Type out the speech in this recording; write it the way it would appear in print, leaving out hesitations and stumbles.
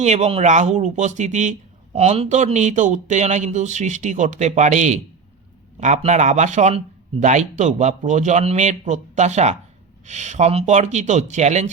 এবং রাহুর উপস্থিতি অন্তর্নিহিত উত্তেজনা কিন্তু সৃষ্টি করতে পারে। আপনার আবাসন, দায়িত্ব বা প্রজন্মের প্রত্যাশা সম্পর্কিত চ্যালেঞ্জ।